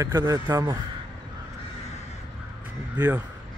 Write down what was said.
Nekada je tamo bio.